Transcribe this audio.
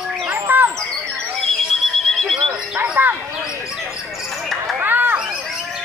Baris. Baris.